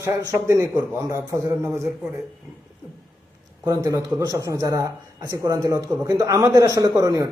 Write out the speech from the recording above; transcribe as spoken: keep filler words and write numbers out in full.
সব দিনই করবো আমরা, ফজরের নামাজের পরে কোরআন তেলাওয়াত করবো, সবসময় যারা আছে কোরআন তেলাওয়াত করবো। কিন্তু আমাদের আসলে করণীয়।